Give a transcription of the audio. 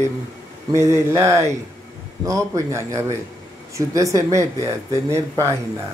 Me dé like. No, pues ñaño, a ver, si usted se mete a tener página.